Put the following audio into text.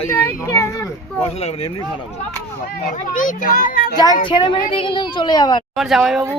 পয়সা লাগবে না, এমনি খানাবো। যাই ছেড়ে মেরে দিয়ে কিন্তু আমি চলে যাবার। আমার জামাইবাবু।